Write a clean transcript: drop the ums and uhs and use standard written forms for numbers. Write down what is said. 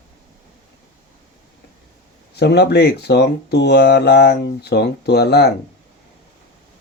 สำหรับเลขสองตัวล่างสองตัวล่าง